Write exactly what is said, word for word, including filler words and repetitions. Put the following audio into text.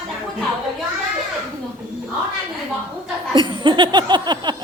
ผู้เฒ่าก็ย่อม อ๋อนั่นนี่บอกอุ๊ยกระสัน